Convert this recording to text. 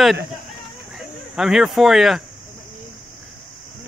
Good. I'm here for you.